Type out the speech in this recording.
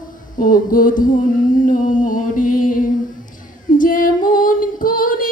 ওগো ধন্য মোরে, যেমন করে।